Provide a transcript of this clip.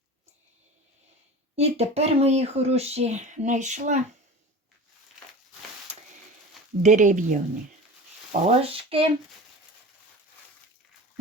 І тепер, мої хороші, знайшла дерев'яні шпажки.